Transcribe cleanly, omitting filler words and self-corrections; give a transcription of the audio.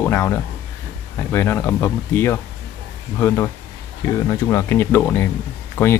Nào nữa. Đấy, bây giờ nó ấm ấm một tí thôi, hơn thôi, chứ nói chung là cái nhiệt độ này coi như.